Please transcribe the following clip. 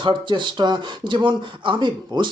চেষ্টা, যেমন আমি।